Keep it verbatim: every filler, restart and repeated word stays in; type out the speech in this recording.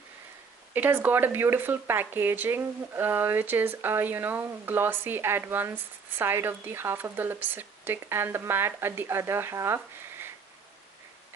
It has got a beautiful packaging, uh, which is, uh, you know, glossy at one side of the half of the lipstick and the matte at the other half.